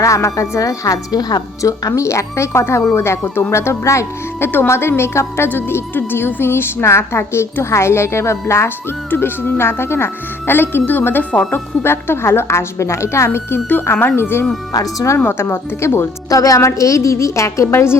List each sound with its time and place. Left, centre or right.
0.0 s a woman's voice: left
1.9 s speech: left; by 11.6 s centre
11.8 s speech: left
14.7 s a woman's voice: left
15.2 s speech: left
16.3 s speech: left